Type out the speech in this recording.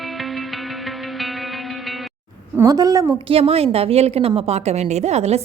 முதல்ல முக்கியமாக இந்த அவியலுக்கு நம்ம பார்க்க வேண்டியது அதில்